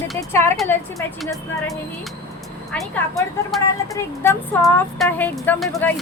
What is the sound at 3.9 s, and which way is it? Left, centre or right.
Speech, centre.